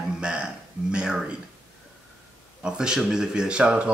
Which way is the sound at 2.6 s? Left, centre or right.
Centre.